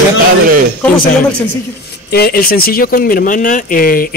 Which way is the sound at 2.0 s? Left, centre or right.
Left.